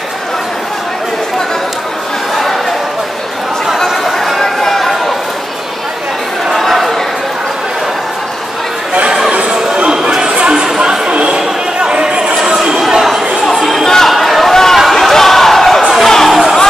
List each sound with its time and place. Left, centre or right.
3.8 s chatter: centre
4.4 s chatter: centre
6.6 s chatter: centre
10.2 s chatter: right
13.5 s chatter: centre
13.8 s a sound: centre
14.1 s chatter: centre
14.5 s chatter: centre
14.9 s a sound: centre
16.0 s music: centre
16.3 s music: centre